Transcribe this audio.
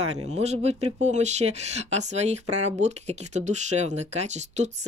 Может быть, при помощи своих проработки каких-то душевных качеств, ту